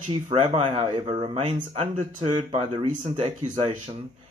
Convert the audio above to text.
Chief Rabbi, however, remains undeterred by the recent accusation.